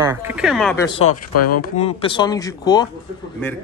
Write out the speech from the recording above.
O que é Mabersoft, pai? O pessoal me indicou.